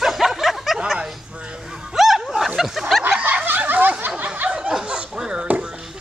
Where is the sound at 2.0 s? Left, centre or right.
Centre.